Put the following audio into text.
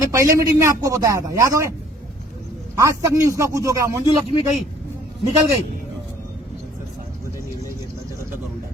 पहले मीटिंग में आपको बताया था, याद हो गया? आज तक नहीं उसका कुछ हो गया। मंजू लक्ष्मी गई, निकल गई। सर, 7 मध्ये निर्णय घेतला ते रद्द करून टाका.